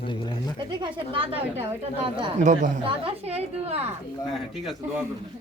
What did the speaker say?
এদিকে আসেন দাদা, ওইটা দাদা। দাদা। দাদা সেই দোয়া। হ্যাঁ, ঠিক আছে, দোয়া করবেন।